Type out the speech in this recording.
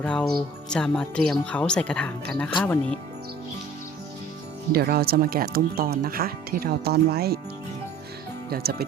เราจะมาเตรียมเขาใส่กระถางกันนะคะวันนี้ เดี๋ยวเราจะมาแกะตุ้มตอนนะคะ ที่เราตอนไว้ เดี๋ยวจะไป